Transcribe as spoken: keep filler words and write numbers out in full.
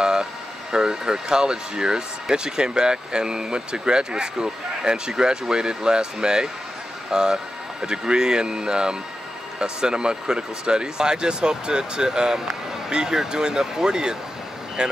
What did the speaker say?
Uh, her, her college years. Then she came back and went to graduate school, and she graduated last May, uh, a degree in um, uh, cinema critical studies. I just hope to, to um, be here doing the fortieth.